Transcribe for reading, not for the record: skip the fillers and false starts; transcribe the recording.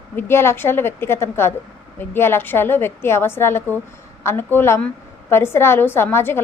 విద్యా లక్ష్యాలు వ్యక్తిగతం కాదు. విద్యా లక్ష్యాలు వ్యక్తి అవసరాలకు అనుకూలం పరిసరాలు, సామాజిక.